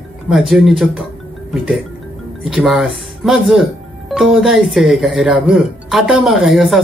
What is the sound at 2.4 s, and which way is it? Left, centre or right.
Speech, centre.